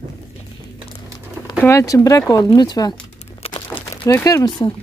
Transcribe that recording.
Kıvanç'ım bırak oğlum lütfen. Bırakır mısın?